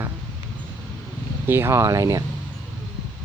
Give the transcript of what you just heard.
ยี่ห้ออะไรเนี่ย